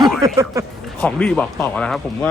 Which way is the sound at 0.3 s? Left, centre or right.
Centre.